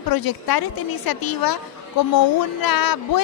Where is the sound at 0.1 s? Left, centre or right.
Left.